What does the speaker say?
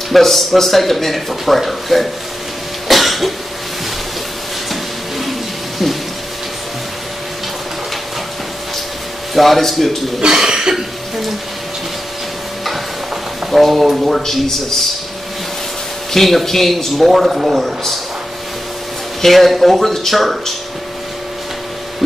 Let's take a minute for prayer, okay? God is good to us. Oh, Lord Jesus, King of Kings, Lord of Lords, head over the church.